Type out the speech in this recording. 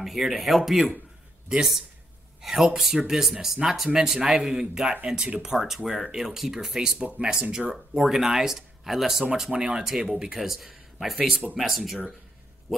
I'm here to help you. This helps your business. Not to mention, I haven't even got into the parts where it'll keep your Facebook Messenger organized. I left so much money on the table because my Facebook Messenger was